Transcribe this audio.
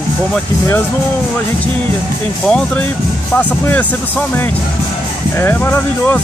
Como aqui mesmo a gente encontra e passa a conhecer pessoalmente. É maravilhoso.